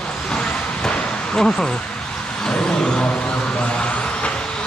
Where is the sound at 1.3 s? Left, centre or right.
Centre.